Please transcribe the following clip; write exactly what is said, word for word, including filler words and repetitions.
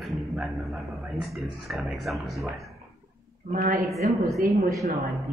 Ma- ma- ma- ma- maincidences kana maexamples iwayo? Maexamples eemotional.